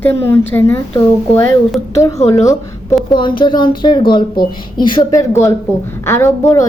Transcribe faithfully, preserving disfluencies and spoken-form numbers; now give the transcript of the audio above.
মন চায় না। তো গয়ের উত্তর হলো পঞ্চতন্ত্রের গল্প, ঈশপের গল্প, আরব্য।